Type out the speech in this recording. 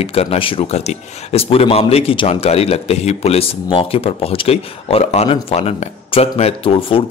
करना शुरू कर दी। इस पूरे मामले की जानकारी लगते ही पुलिस मौके पर पहुंच गई और आनन फानन में ट्रक में तोड़फोड़।